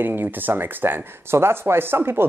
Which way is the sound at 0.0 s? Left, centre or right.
Right.